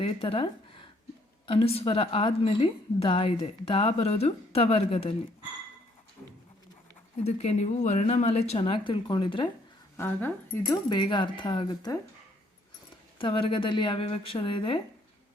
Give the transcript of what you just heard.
ಅದೇ ಥರ ಅನುಸ್ವರ ಆದಮೇಲೆ ದಾ ಇದೆ. ದಾ ಬರೋದು ತವರ್ಗದಲ್ಲಿ. ಇದಕ್ಕೆ ನೀವು ವರ್ಣಮಾಲೆ ಚೆನ್ನಾಗಿ ತಿಳ್ಕೊಂಡಿದ್ರೆ ಆಗ ಇದು ಬೇಗ ಅರ್ಥ ಆಗುತ್ತೆ. ತವರ್ಗದಲ್ಲಿ ಯಾವ್ಯಾವ ಅಕ್ಷರ ಇದೆ?